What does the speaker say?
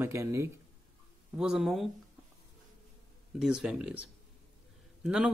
Mechanic was among these families. None of